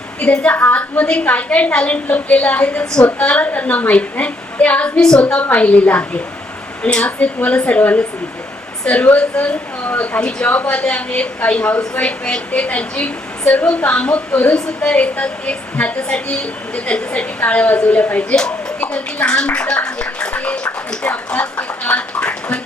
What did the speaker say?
की त्यांच्या आतमध्ये काय काय टॅलेंट लपलेलं आहे ते स्वतःला त्यांना माहीत नाही. ते आज मी स्वतः पाहिलेलं आहे आणि आज ते तुम्हाला सर्वांना समजेल. सर्वजण काही जॉबवाले आहेत, काही हाऊसवाईफ आहेत, ते त्यांची सर्व कामं करून सुद्धा येतात. ते ह्याच्यासाठी म्हणजे त्यांच्यासाठी टाळ्या वाजवल्या पाहिजे की त्यांची लहान मुलं आहेत, ते त्यांचे अभ्यास घेतात.